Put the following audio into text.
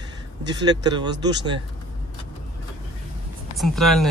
Дефлекторы воздушные. Центральные.